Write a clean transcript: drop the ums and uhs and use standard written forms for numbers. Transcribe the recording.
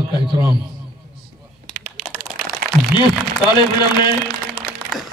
का एहतराम। जिस तालिब इल्म ने।